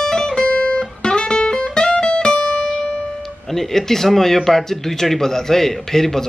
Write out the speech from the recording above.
अनि यतिसम्म यो पार्ट चाहिँ दुईचोटि बजाएको छ है, फेरि बजाउँ।